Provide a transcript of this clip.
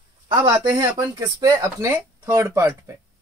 अब आते हैं अपन किस पे, अपने थर्ड पार्ट पे।